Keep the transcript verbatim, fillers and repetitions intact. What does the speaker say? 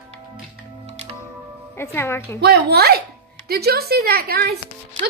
It's not working. Wait, what? Did you see that, guys? Look.